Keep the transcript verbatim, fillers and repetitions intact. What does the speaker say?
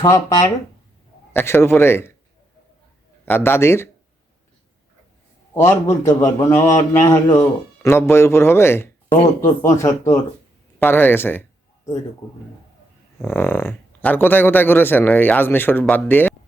পার। একশোর উপরে। আর দাদির? ওর বলতে পারবো না, ওর না হলেও নব্বইয়ের উপর হবে। সত্তর পঁচাত্তর পার হয়ে গেছে। ওইরকম। ও, আর কোথায় কোথায় ঘুরেছেন এই আজমির শরীফ বাদ দিয়ে?